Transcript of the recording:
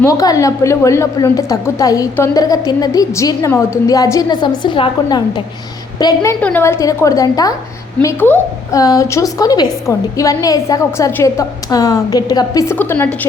మోకాలు నొప్పులు, ఒళ్ళు నొప్పులు ఉంటే తగ్గుతాయి. తొందరగా తిన్నది జీర్ణం అవుతుంది, అజీర్ణ సమస్యలు రాకుండా ఉంటాయి. ప్రెగ్నెంట్ ఉన్న వాళ్ళు తినకూడదంట, మీకు చూసుకొని వేసుకోండి. ఇవన్నీ వేసాక ఒకసారి చేత్తో గట్టిగా పిసుకుతున్నట్టు.